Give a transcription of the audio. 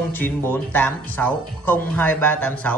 0948602386.